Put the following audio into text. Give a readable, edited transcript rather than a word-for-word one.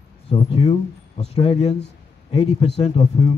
So too, Australians, 80% of whom